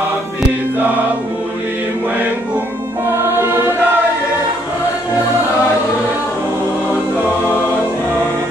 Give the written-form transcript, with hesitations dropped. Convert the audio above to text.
Dhambi za ulimwengu.